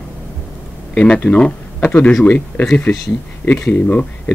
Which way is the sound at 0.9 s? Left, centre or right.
Centre.